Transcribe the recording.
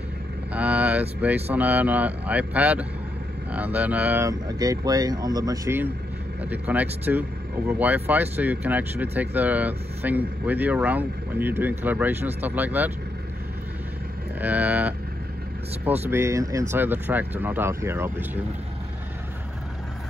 It's based on an iPad and then a gateway on the machine that it connects to over Wi-Fi, so you can actually take the thing with you around when you're doing calibration and stuff like that. It's supposed to be inside the tractor, not out here, obviously.